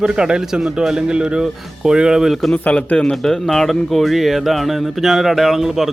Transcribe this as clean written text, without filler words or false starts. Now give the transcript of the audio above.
ഒരു കടയിൽ ചെന്നിട്ടോ അല്ലെങ്കിൽ ഒരു കോഴികളെ വിൽക്കുന്ന സ്ഥലത്ത് ചെന്നിട്ട് നാടൻ കോഴി ഏതാണ് എന്ന് ഇപ്പോൾ ഞാനൊരു അടയാളങ്ങൾ പറഞ്ഞു.